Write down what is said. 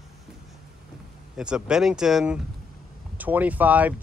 It's a Bennington 25